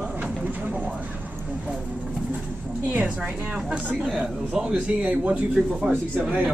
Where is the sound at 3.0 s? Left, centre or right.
Right.